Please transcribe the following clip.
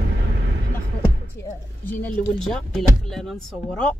حنا خوتي جينا الولجه الا خلانا نصورو.